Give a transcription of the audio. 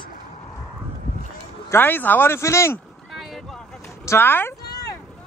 Guys, how are you feeling? Tired?